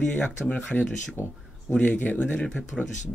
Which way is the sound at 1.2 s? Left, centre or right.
Left.